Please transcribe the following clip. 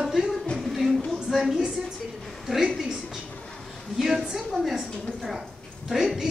Платили по будинку за місяць 3 тисячі. ЄРЦ понесло витрат 3 тисячі.